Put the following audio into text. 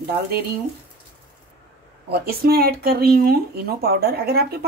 डाल दे रही हूँ और इसमें ऐड कर रही हूँ इनो पाउडर। अगर आपके पास